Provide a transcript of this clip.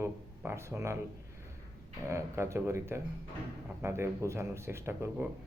Personal কার্যকারিতা আপনাদের বোঝানোর চেষ্টা করব।